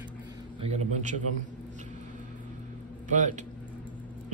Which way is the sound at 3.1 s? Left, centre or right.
Right.